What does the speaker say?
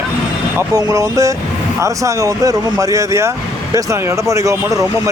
அப்போ உங்களை வந்து அரசாங்கம் வந்து ரொம்ப மரியாதையாக பேசினாங்க. எடப்பாடி கவர்மெண்ட் ரொம்ப.